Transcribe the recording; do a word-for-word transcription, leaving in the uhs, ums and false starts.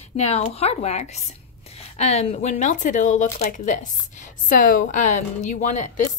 Now, hard wax, um, when melted, it'll look like this. So um, you want it this